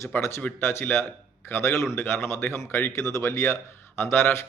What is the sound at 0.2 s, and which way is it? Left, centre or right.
Speech, left.